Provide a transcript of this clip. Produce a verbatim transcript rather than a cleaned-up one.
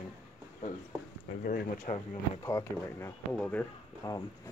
I very much have you in my pocket right now. Hello there. Um.